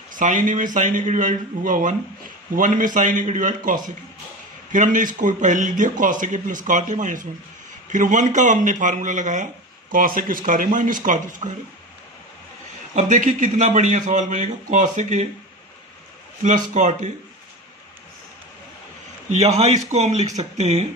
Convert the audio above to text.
Sign ए में sign ए का divide हुआ 1, 1 में साइन ए का डिवाइड कॉसेक ए। फिर हमने इसको पहले लिख दिया cosec A plus cot A minus 1, फिर 1 का हमने फार्मूला लगाया cosec square A minus cot square A। अब देखिए कितना बढ़िया सवाल बनेगा, cosec A plus cot A, यहाँ इसको हम लिख सकते हैं।